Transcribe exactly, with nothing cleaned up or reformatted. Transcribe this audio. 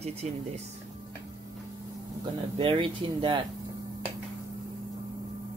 It in this. I'm gonna bury it in that.